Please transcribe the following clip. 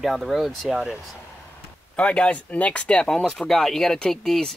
Down the road and see how it is. All right, guys, next step. I almost forgot. You got to take these.